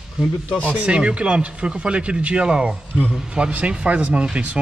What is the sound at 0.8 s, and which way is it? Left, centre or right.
Speech, right.